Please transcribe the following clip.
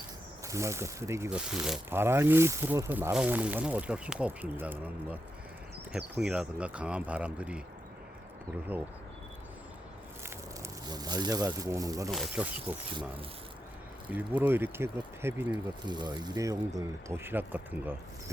정말 그 쓰레기 같은 거 바람이 불어서 날아오는 거는 어쩔 수가 없습니다. 그건 뭐 태풍이라든가 강한 바람들이 불어서 뭐 날려가지고 오는 거는 어쩔 수가 없지만, 일부러 이렇게 그 폐비닐 같은 거, 일회용들, 도시락 같은 거.